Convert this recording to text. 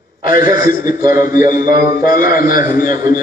আয়েশা সিদ্দিকা রাদিয়াল্লাহু তাআলা আনহা হুনিয়া কইন,